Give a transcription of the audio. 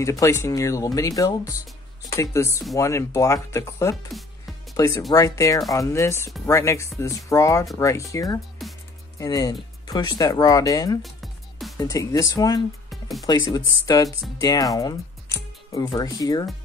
Need to place in your little mini builds. So take this one in black with the clip, place it right there on this, right next to this rod right here, and then push that rod in. Then take this one and place it with studs down over here.